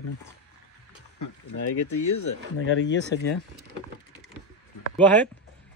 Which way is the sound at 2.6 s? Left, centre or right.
Left.